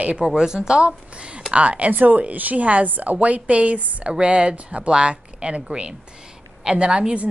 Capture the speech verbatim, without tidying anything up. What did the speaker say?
April Rosenthal. Uh, and so she has a white base, a red, a black, and a green. And then I'm using